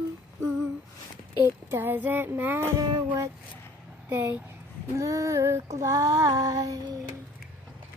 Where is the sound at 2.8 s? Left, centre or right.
Right.